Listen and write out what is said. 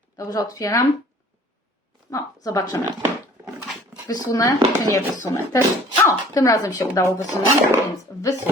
Dobrze otwieram? No, zobaczymy. Wysunę czy nie wysunę? Też, o, tym razem się udało wysunąć, więc wysunę.